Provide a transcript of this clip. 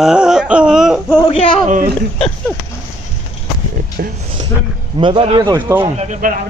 हो गया। मैं तो अब ये सोचता हूँ।